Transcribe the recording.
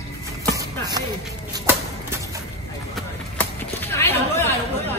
Đấy, đúng rồi.